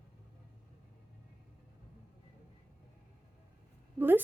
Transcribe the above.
Блискавка.